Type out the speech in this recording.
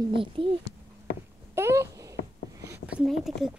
Извинете. Познайте какво.